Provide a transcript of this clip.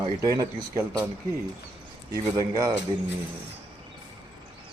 ఎటైనా తీసుకెళ్ళటానికి ఈ విధంగా దీన్ని.